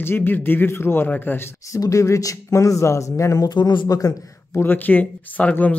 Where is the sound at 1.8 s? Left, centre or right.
Left.